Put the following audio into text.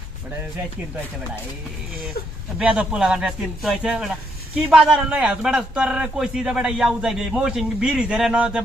বেটা ভেজ কিনতে আইছে বেটা, বেদ পোলাবান ভেজ কিনতে আইছে বেটা। কি বাজার লই আস বেটা? তোর কইছি যে বেটা ইয়াউ যাইবে মৌসিং বিড়ি জেরে ন।